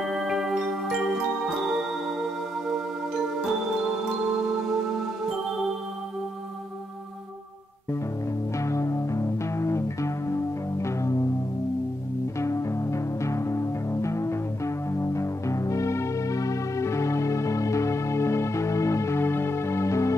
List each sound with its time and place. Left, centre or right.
0.0 s music: centre
8.5 s music: left
12.4 s music: left